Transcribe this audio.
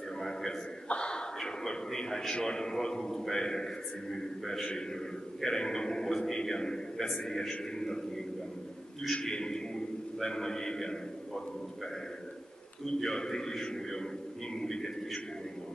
Márquez. És akkor néhány sor Vadlútpelyhek című verséből. Kereng a hó az égen, veszélyes tintakékben, tüskén túl, lenn a jégen, vadlútpehely. Tudja a téli sólyom, mi múlik egy kis ólmon.